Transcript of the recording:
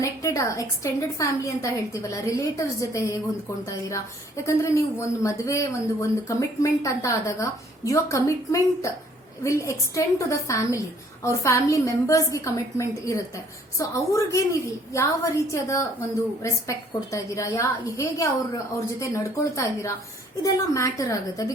Connected extended family ಅಂತ ಹೇಳ್ತೀವಲ್ಲ, relatives ಜೊತೆ ಹೇಗೆ ಹೊಂದ್ಕೊಳ್ತಾ ಇದ್ದೀರಾ? ಯಾಕಂದ್ರೆ ನೀವು ಒಂದು ಮದುವೆ, ಒಂದು ಕಮಿಟ್ಮೆಂಟ್ ಅಂತ ಆದಾಗ your commitment will extend to the family. ಅವ್ರ ಫ್ಯಾಮಿಲಿ ಮೆಂಬರ್ಸ್ಗೆ ಕಮಿಟ್ಮೆಂಟ್ ಇರುತ್ತೆ. ಸೊ ಅವ್ರಿಗೆ ನೀವು ಯಾವ ರೀತಿಯಾದ ಒಂದು ರೆಸ್ಪೆಕ್ಟ್ ಕೊಡ್ತಾ ಇದ್ದೀರಾ, ಹೇಗೆ ಅವ್ರ ಜೊತೆ ನಡ್ಕೊಳ್ತಾ ಇದ್ದೀರಾ, ಇದೆಲ್ಲ ಮ್ಯಾಟರ್ ಆಗುತ್ತೆ.